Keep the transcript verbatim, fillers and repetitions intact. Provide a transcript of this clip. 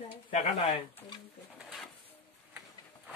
Chào các này.